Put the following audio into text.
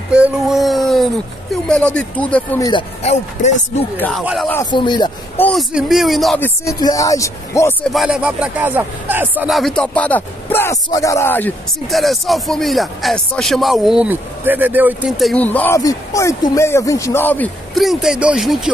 Pelo ano. E o melhor de tudo, é, família, é o preço do carro. Olha lá, família, R$ 11.900. Você vai levar para casa essa nave topada pra sua garagem. Se interessou, família? É só chamar o homem. DDD 81 98629 3228.